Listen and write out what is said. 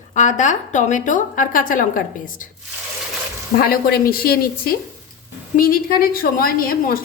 আদা, টমেটো আর কাঁচা লঙ্কার পেস্ট। ভালো করে মিশিয়ে নিচ্ছি। মিনিট খানেক সময় নিয়ে।